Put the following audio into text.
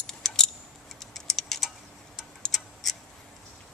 (no speech)